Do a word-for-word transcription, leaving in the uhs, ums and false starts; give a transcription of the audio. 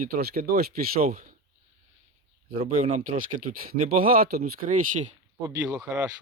І трошки дощ пішов. Зробив нам трошки тут небагато, ну, з криші побігло хорошо.